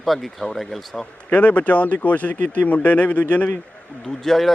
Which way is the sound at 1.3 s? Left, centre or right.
Left.